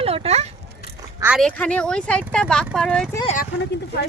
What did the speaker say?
ওটা। আর এখানে ওই সাইডটা বাঘ পার হয়েছে, এখনো কিন্তু।